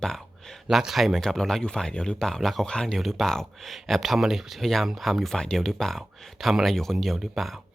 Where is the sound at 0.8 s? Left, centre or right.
Centre.